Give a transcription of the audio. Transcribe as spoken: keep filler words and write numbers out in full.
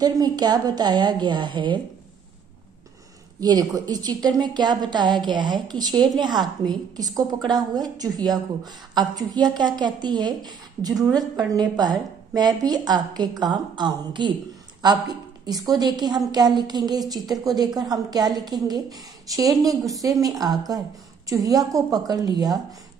चित्र में क्या बताया गया है? ये देखो, इस चित्र में क्या बताया गया है कि शेर ने हाथ में किसको पकड़ा हुआ है? चूहिया को। अब चूहिया क्या कहती है? जरूरत पड़ने पर मैं भी आपके काम आऊंगी। आप इसको देखे हम क्या लिखेंगे, इस चित्र को देखकर हम क्या लिखेंगे? शेर ने गुस्से में आकर चूहिया को पकड़ लिया।